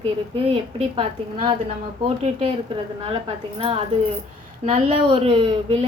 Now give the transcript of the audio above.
இருக்குது. எப்படி பார்த்தீங்கன்னா அது நம்ம போட்டுகிட்டே இருக்கிறதுனால பார்த்தீங்கன்னா அது நல்ல ஒரு விலை.